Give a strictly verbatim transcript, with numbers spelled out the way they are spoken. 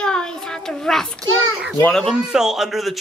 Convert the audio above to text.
Always have to rescue them. One of them fell under the